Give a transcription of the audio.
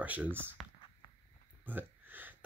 Brushes. But